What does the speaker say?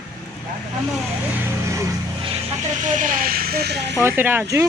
అమ్మవారు. అక్కడ పోతరాజు. పోతురాజు.